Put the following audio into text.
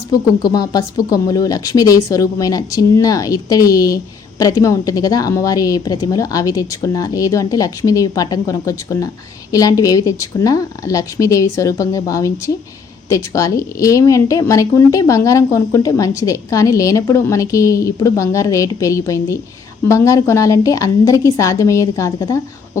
పసుపు కుంకుమ, పసుపు కొమ్ములు, లక్ష్మీదేవి స్వరూపమైన చిన్న ఇత్తడి ప్రతిమ ఉంటుంది కదా అమ్మవారి ప్రతిమలు, అవి తెచ్చుకున్నా, లేదు అంటే లక్ష్మీదేవి పటం కొనుక్కొచ్చుకున్నా, ఇలాంటివి ఏవి తెచ్చుకున్నా లక్ష్మీదేవి స్వరూపంగా భావించి తెచ్చుకోవాలి. ఏమి అంటే మనకుంటే బంగారం కొనుక్కుంటే మంచిదే, కానీ లేనప్పుడు మనకి ఇప్పుడు బంగారం రేటు పెరిగిపోయింది. బంగారు కొనాలంటే అందరికీ సాధ్యమయ్యేది కాదు కదా.